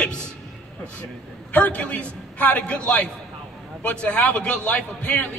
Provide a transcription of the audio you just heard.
Hercules had a good life, but to have a good life apparently